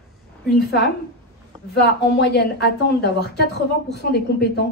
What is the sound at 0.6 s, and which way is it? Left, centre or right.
Speech, left.